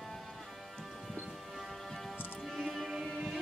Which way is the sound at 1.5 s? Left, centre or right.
Centre.